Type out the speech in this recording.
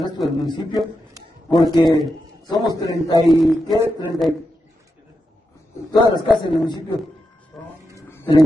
Resto del municipio, porque somos 30 y ¿qué? 30 y, todas las casas del municipio.